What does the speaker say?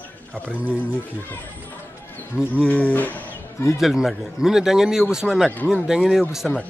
Après ñi kii ko, ñi jël nag, mu ne da ngeen yóbbu suma nag, ñun da ngeen yóbbu sa nag.